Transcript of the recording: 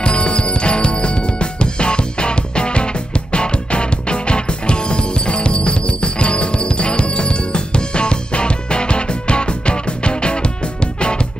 (no speech)